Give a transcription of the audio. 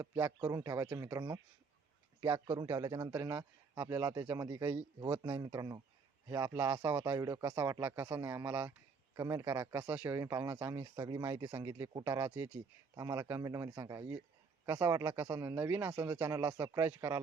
Pack करून ठेवायचं मित्रांनो. पॅक करून ठेवल्याच्या नंतर ना आपल्याला त्याच्यामध्ये काही होत नाही मित्रांनो. हे आपला असा होता व्हिडिओ, कसा वाटला कसा नाही आम्हाला कमेंट करा. कसा शेळी पालनाचा आम्ही सगळी माहिती सांगितली कुटाराच याची, तर आम्हाला कमेंटमध्ये सांगा कसा वाटला कसा नाही. नवीन असेल तर चॅनलला सबस्क्राईब करा.